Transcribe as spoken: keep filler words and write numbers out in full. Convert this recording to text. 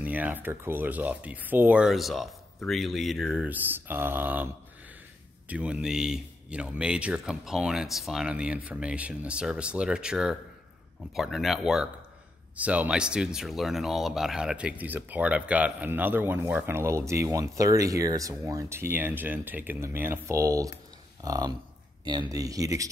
The aftercoolers off D fours, off three liters, um, doing the you know major components, finding the information in the service literature on Partner Network. So my students are learning all about how to take these apart. I've got another one working a little D one thirty here. It's a warranty engine, taking the manifold um, and the heat exchange.